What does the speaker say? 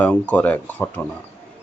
ভয়ঙ্কর এক ঘটনা।